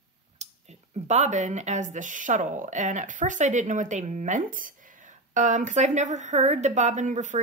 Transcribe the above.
bobbin as the shuttle. And at first I didn't know what they meant, because I've never heard the bobbin referred